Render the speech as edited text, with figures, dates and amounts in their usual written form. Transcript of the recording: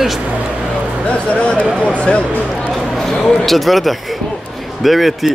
Da se radi u selu. Četvrtak, 9.